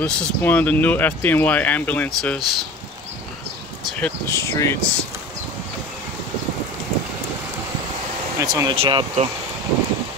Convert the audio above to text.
This is one of the new FDNY ambulances to hit the streets. It's on the job though.